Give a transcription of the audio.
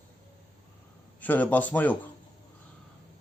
Şöyle basma yok.